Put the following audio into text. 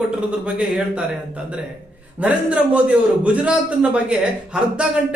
ಕೊಟ್ಟಿರೋದ್ರ ಬಗ್ಗೆ ಹೇಳ್ತಾರೆ ಅಂತಂದ್ರೆ, ನರೇಂದ್ರ ಮೋದಿ ಅವರು ಗುಜರಾತ್ನ ಬಗ್ಗೆ ಅರ್ಧ ಗಂಟೆ.